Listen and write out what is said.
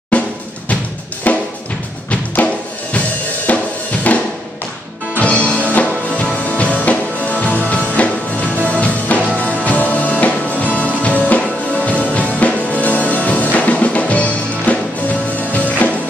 (no speech)